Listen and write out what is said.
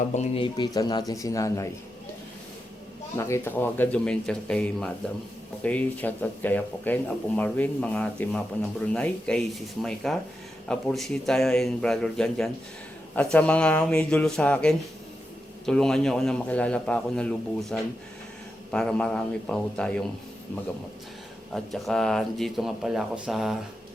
Habang iniipitan natin si nanay, nakita ko agad umenter kay madam. Okay, shout out kay Apo Ken, Apo Marvin, mga team Apo ng Brunei, kay Sis Maika, Apo Rosita and Brother Janjan. At sa mga umiidolo sa akin, tulungan niyo ako na makilala pa ako ng lubusan para marami pa ho tayong magamot. At saka dito nga pala ako sa